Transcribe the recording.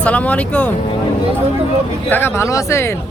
আসসালামু আলাইকুম কাকা, ভালো আছেন?